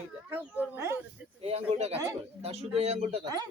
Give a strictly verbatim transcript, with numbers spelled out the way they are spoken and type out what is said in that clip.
এই আঙ্গুলটা কাজ করে, তার শুধু এই আঙ্গুলটা কাজ করে।